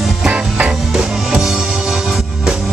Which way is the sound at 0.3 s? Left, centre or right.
Right.